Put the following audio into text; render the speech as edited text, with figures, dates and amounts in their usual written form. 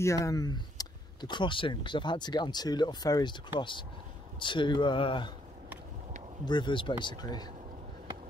The crossing, because I've had to get on two little ferries to cross two rivers basically.